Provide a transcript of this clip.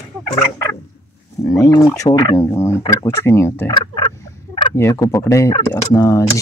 नहीं, वो छोड़ क्यों दूँ उनको, कुछ भी नहीं होता है। ये को पकड़े अपना।